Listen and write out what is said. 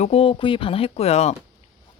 요거 구입 하나 했고요.